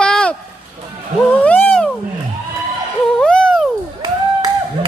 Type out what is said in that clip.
Out! Woohoo! Woohoo!